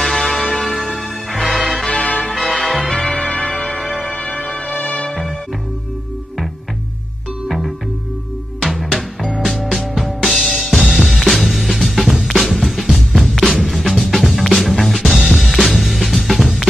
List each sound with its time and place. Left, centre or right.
0.0 s music: centre
1.9 s music: left
2.3 s change ringing: centre
2.9 s music: centre
9.4 s music: centre